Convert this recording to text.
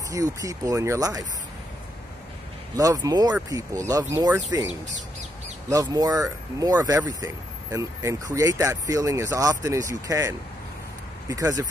Few people in your life. Love more people, love more things, love more of everything, and create that feeling as often as you can. Because if